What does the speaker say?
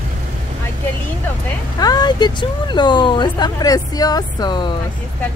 Ay, qué lindo, ¿ve? Ay, qué chulo, están preciosos. Aquí está el